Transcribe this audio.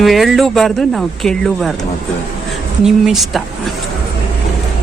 ನೀವು ಹೇಳಲೂಬಾರ್ದು, ನಾವು ಕೇಳಲೂಬಾರ್ದು. ಮತ್ತೆ? ನಿಮ್ಮಿಷ್ಟ.